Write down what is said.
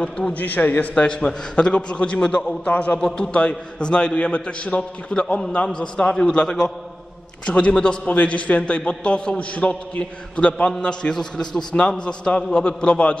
Tu dzisiaj jesteśmy. Dlatego przychodzimy do ołtarza, bo tutaj znajdujemy te środki, które On nam zostawił. Dlatego przychodzimy do spowiedzi świętej, bo to są środki, które Pan nasz Jezus Chrystus nam zostawił, aby prowadzić.